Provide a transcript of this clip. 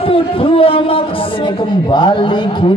Dua maksud ini kembali.